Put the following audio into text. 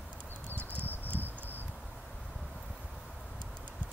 (no speech)